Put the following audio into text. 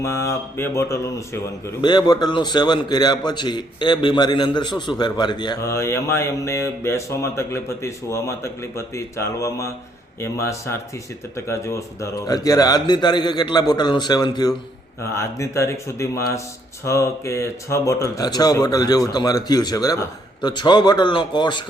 માં બે બોટલોનું સેવન કર્યું. બે બોટલનું સેવન કર્યા પછી એ બીમારીની અંદર શું શું ફેરફાર થયા? એમાં એમને બેસવામાં તકલીફ હતી, સુવામાં તકલીફ હતી, ચાલવામાં, એમાં 60થી 70% જેવો સુધારો. અત્યારે આજની તારીખે કેટલા બોટલનું સેવન થયું? આજની તારીખ સુધીમાં 6 કે 6 બોટલ. આ 6 બોટલ જેવું તમારે થયું છે, બરાબર? તો 6 બોટલનો કોર્સ.